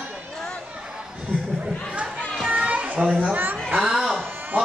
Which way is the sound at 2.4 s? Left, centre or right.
Right.